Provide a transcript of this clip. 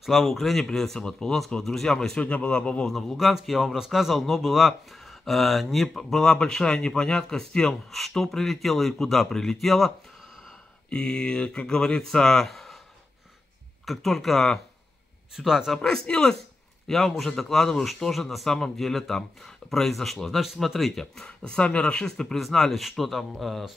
Слава Украине, привет всем от Полонского. Друзья мои, сегодня была бавовна в Луганске, я вам рассказывал, но была большая непонятка с тем, что прилетело и куда прилетело. И, как говорится, как только ситуация прояснилась, я вам уже докладываю, что же на самом деле там произошло. Значит, смотрите, сами рашисты признались, что там.